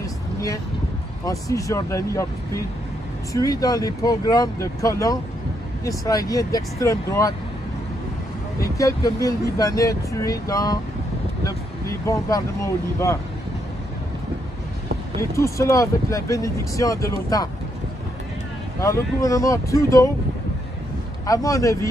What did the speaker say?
Palestiniens en Cisjordanie occupée, tués dans les pogroms de colons israéliens d'extrême droite et quelques mille Libanais tués dans les bombardements au Liban. Et tout cela avec la bénédiction de l'OTAN. Alors le gouvernement Trudeau, à mon avis,